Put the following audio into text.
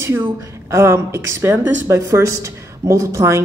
To expand this by first multiplying